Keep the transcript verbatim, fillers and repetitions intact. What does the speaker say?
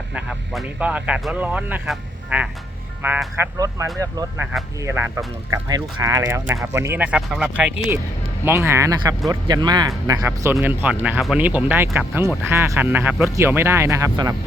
นะครับ วันนี้ก็อากาศร้อนๆนะครับอ่ามาคัดรถมาเลือกรถนะครับ ที่ลานประมูลกลับให้ลูกค้าแล้วนะครับ วันนี้นะครับสำหรับใครที่มองหานะครับรถยันมานะครับโซนเงินผ่อนนะครับ วันนี้ผมได้กลับทั้งหมด ห้า คันนะครับ รถเกี่ยวไม่ได้นะครับสำหรับ